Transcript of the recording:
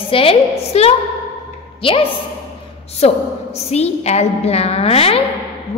SL slow. Yes. So CL blind.